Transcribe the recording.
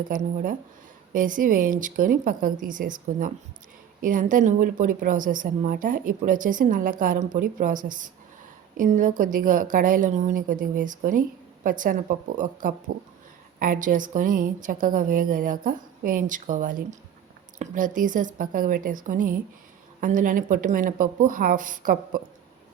జీలకర్రను కూడా వేసి వేయించుకొని పక్కకు తీసేసుకుందాం. ఇదంతా నువ్వుల పొడి ప్రాసెస్ అనమాట. ఇప్పుడు వచ్చేసి నల్ల కారం పొడి ప్రాసెస్. ఇందులో కొద్దిగా కడాయిలో నూనె కొద్దిగా వేసుకొని పచ్చెనపప్పు ఒక కప్పు యాడ్ చేసుకొని చక్కగా వేగేదాకా వేయించుకోవాలి. ఇప్పుడు అది తీసేసి పక్కకు పెట్టేసుకొని అందులోనే పొట్టు మినపప్పు హాఫ్ కప్.